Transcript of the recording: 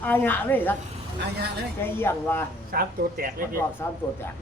อาญะเลยครับ อายะเลย แกเยี่ยงว่า สามตัวแตกเลย มันออกสามตัวแตก